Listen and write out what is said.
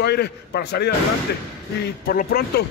Aire para salir adelante. Y por lo pronto.